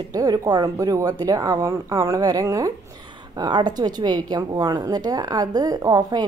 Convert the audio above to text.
ഒരു കുഴമ്പ് രൂപത്തിൽ ആവണ വരെ അങ്ങ് അടച്ചു വെച്ച് വേവിക്കാൻ പോവാണ്. എന്നിട്ട് അത് ഓഫ്.